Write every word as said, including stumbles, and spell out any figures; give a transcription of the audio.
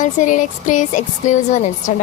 Serial Express exclusive and.